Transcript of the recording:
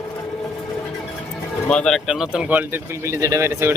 মজার একটা নতুন কোয়ালিটির পিলপিলি যেটা বেরিয়েছে।